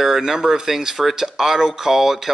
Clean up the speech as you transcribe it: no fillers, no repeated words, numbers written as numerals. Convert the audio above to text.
There are a number of things for it to auto call. It